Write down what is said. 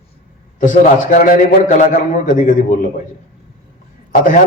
तसं राजकारण्याने पण कलाकारांवर कधी कधी बोललं पाहिजे. आता ह्या.